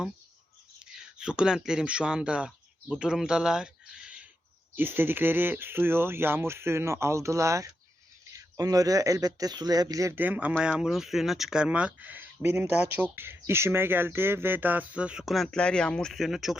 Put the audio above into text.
Sukulentlerim şu anda bu durumdalar. İstedikleri suyu, yağmur suyunu aldılar. Onları elbette sulayabilirdim ama yağmurun suyuna çıkarmak benim daha çok işime geldi ve dahası sukulentler yağmur suyunu çok